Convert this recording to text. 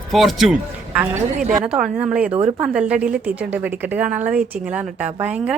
Fortune. അങ്ങനെ ഒരു വിധേന തുഴഞ്ഞ് നമ്മൾ ഏതോ ഒരു പന്തലിന്റെ അടിയിൽ എത്തിയിട്ടുണ്ട്. വെടിക്കെട്ട് കാണാനുള്ള വെയിറ്റിങ്ങിലാണ് കേട്ടോ. ഭയങ്കര.